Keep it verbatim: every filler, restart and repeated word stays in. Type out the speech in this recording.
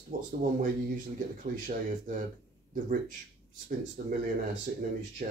What's the one where you usually get the cliche of the, the rich spinster millionaire sitting in his chair?